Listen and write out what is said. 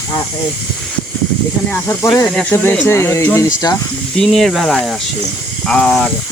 এখানে আসার পরে দেখতে পেয়েছে এই জিনিসটা। দিনের বেলায় আসে আর।